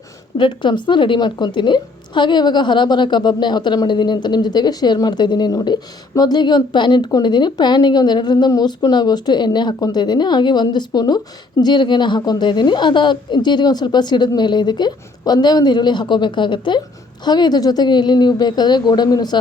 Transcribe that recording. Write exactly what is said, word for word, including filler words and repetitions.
Bread ಕ್ರಮ್ಸ್ನ ready ಮಾಡ್ಕೊತೀನಿ. ಹಾಗೆ ಇವಾಗ ಹರಬರ ಕಬಾಬ್ನ ಯಾವ ಥರ ಮಾಡಿದ್ದೀನಿ ಅಂತ ನಿಮ್ಮ ಜೊತೆಗೆ ಶೇರ್ ಮಾಡ್ತಾಯಿದ್ದೀನಿ ನೋಡಿ. ಮೊದಲಿಗೆ ಒಂದು ಪ್ಯಾನ್ ಇಟ್ಕೊಂಡಿದ್ದೀನಿ. ಪ್ಯಾನಿಗೆ ಒಂದು ಎರಡರಿಂದ ಮೂರು ಸ್ಪೂನ್ ಆಗುವಷ್ಟು ಎಣ್ಣೆ ಹಾಕ್ಕೊತಾ ಇದ್ದೀನಿ. ಹಾಗೆ ಒಂದು ಸ್ಪೂನು ಜೀರಿಗೆನ ಹಾಕ್ಕೊತಾ ಇದ್ದೀನಿ. ಅದು ಜೀರಿಗೆ ಒಂದು ಸ್ವಲ್ಪ ಸಿಡಿದ ಮೇಲೆ ಇದಕ್ಕೆ ಒಂದೇ ಒಂದು ಈರುಳ್ಳಿ ಹಾಕೋಬೇಕಾಗತ್ತೆ. ಹಾಗೆ ಇದ್ರ ಜೊತೆಗೆ ಇಲ್ಲಿ ನೀವು ಬೇಕಾದರೆ ಗೋಡಂಬಿನೂ ಸಹ.